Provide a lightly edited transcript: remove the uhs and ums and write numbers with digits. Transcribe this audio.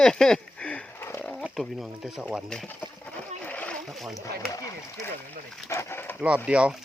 ตัวพี่น้องแต่สะอ่อนเด้ สะอ่อนสะอ่อน รอบเดียว